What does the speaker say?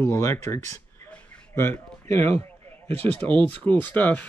Electrics. But, you know, it's just old school stuff.